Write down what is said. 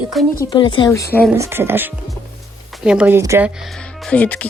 Koniki polecają się na sprzedaż. Miałam powiedzieć, że słodziutki.